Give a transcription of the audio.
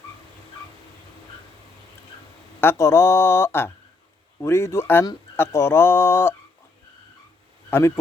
আকরা, উরিদু আন আকরা, আমি।